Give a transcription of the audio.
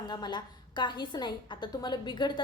मला? काहीच नाही. आता तुम्हाला बिघडता.